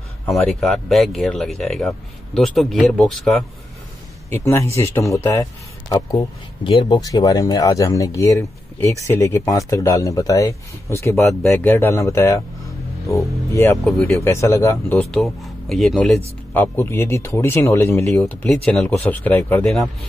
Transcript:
हमारी car back gear लग जाएगा। दोस्तों गियर बॉक्स का इतना ही सिस्टम होता है। आपको गियर बॉक्स के बारे में आज हमने गियर 1 से लेके 5 तक डालने बताए, उसके बाद बैक गियर डालना बताया। तो ये आपको वीडियो कैसा लगा दोस्तों, ये नॉलेज आपको यदि थोड़ी सी नॉलेज मिली हो तो प्लीज़ चैनल को सब्सक्राइब कर देना।